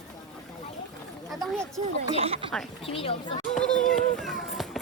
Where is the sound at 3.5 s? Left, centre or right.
Centre.